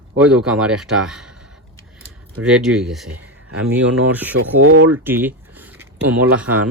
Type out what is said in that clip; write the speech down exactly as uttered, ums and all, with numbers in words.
ওই দেখো, আমার একটা রেডি হয়ে গেছে। আমি অনর সকলটি অমলা খান।